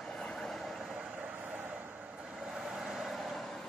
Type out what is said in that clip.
(no speech)